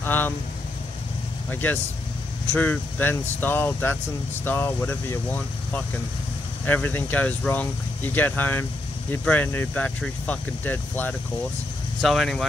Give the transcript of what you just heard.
I guess true Benz style, Datsun style, whatever you want. Fucking everything goes wrong. You get home, your brand new battery, fucking dead flat, of course. So anyway.